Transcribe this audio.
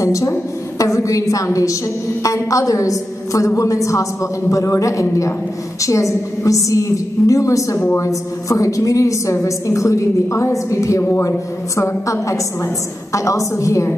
Center, Evergreen Foundation, and others for the Women's Hospital in Baroda, India. She has received numerous awards for her community service, including the RSVP Award of Excellence. I also hear